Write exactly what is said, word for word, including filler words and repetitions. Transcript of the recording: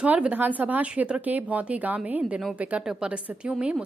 विधानसभा क्षेत्र के भौती गांव में इन दिनों विकट परिस्थितियों में।